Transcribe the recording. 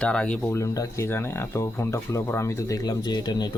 তার আগে প্রবলেমটা কে জানে। তো ফোনটা খোলার পর আমি তো দেখলাম যে এটা নেটওয়ার্ক।